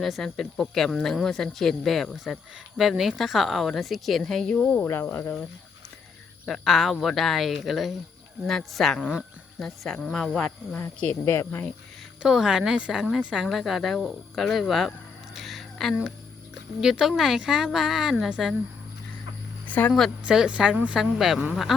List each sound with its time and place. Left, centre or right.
0.0 s a woman's voice: centre
4.4 s speech: left
4.9 s speech: left
6.4 s a woman's voice: centre
11.0 s speech: left
12.2 s a woman's voice: centre
15.4 s a sound: centre
16.8 s a woman's voice: centre
19.6 s a sound: left
20.2 s a woman's voice: centre
20.9 s a woman's voice: centre